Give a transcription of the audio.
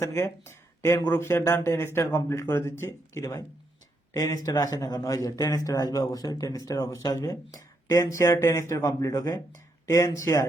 10 group share done, 10 star complete করে দিচ্ছি। কি রে ভাই, 10 স্টার আসে না কেন? ওই যে 10 স্টার আসবে অবশ্যই, 10 স্টার অবশ্যই আসবে। 10 share 10 star complete. Okay, 10 share.